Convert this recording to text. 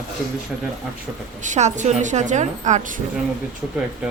47,800 টাকা। 47,800। এটার মধ্যে ছোট একটা।